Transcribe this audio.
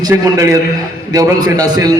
शिक्षक मंडळी आहेत, देवरंग शेठ असेल.